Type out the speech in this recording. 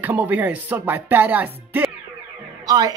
Come over here and suck my fat ass dick. Alright,